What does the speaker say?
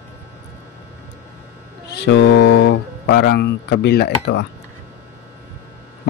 So parang kabila ito ah.